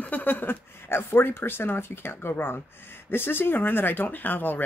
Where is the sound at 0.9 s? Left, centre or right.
Left.